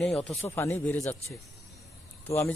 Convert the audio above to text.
নেই, অথচ পানি বেড়ে যাচ্ছে। তো আমি।